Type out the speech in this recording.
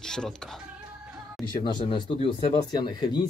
Środka. Dzisiaj w naszym studiu Sebastian Chyliński.